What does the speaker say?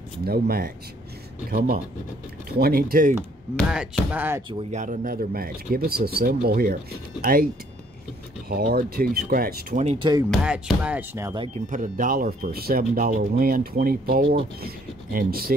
No match. Come on. 22. Match, match. We got another match. Give us a symbol here. 8. Hard to scratch. 22. Match, match. Now they can put a dollar for $7 win. 24 and 6.